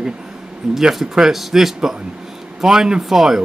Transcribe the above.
And you have to press this button, find the file.